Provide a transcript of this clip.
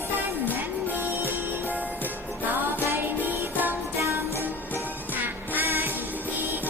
สั้นนั้นมี ต่อไปนี้ต้องจำอะอาอีอี